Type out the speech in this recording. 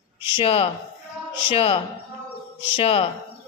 sh, sh, sh.